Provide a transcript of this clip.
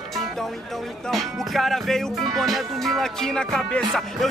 Então, o cara veio com o boné do Milan aqui na cabeça. Eu